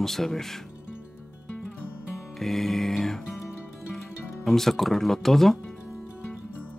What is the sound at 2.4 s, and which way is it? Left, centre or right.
Speech, centre.